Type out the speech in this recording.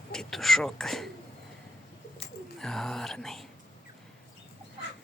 Петушок гарний.